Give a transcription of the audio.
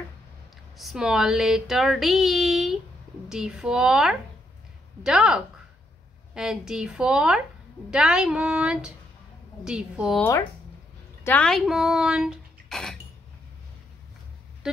Small letter D, D for duck and D for diamond, D for diamond.